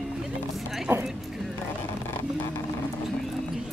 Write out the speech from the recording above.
Get inside, good girl.